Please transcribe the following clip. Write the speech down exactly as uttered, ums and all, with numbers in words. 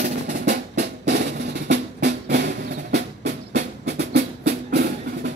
(no speech)